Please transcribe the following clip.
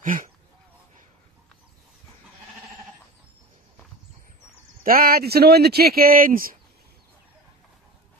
Dad, it's annoying the chickens!